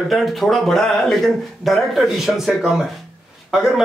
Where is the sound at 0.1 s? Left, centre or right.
Centre.